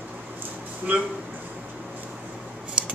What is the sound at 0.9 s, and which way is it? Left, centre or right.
Speech, right.